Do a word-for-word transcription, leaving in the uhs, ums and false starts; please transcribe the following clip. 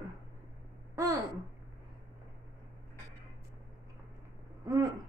Mm. Mm.